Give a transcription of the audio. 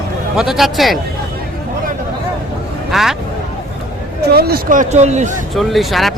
কত চাচ্ছেন? হ্যাঁ, 40 কয়, 40। 40। আর।